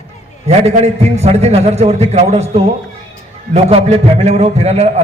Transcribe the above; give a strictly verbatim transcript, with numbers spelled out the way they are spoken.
या ठिकाणी तीन साडेतीन हजारच्या वरती क्राऊड असतो. लोक आपले फॅमिलीबरोबर फिरायला.